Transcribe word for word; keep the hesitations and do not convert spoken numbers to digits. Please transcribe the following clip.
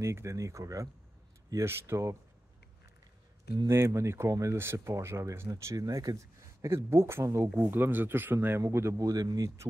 Nigde nikoga, je što nema ni kome da se požali. Znači, nekad, nekad bukvalno oguglam zato što ne mogu da budem ni tu.